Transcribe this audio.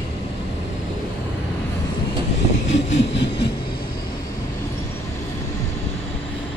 (no speech)